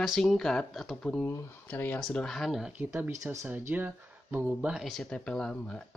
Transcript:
Singkat ataupun cara yang sederhana, kita bisa saja mengubah SCTP lama.